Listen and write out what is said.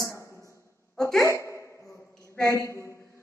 Office. Okay? Okay, very good.